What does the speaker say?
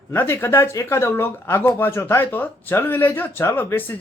નથી. કદાચ એકાદો વ્લોગ આગો પાછો થાય તો ચલવી લેજો. ચાલો બેસી.